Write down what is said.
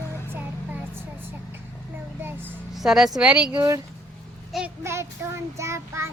4, 5, 6, 7, 9, 10. સરસ, very good. 1, 2, 3, 4, 5.